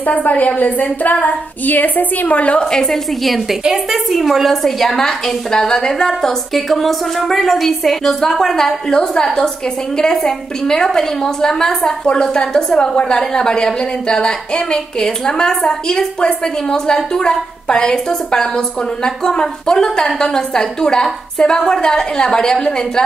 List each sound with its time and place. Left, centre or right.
0.0 s a woman's voice: left
2.7 s a woman's voice: centre
3.6 s a woman's voice: centre
6.5 s a woman's voice: centre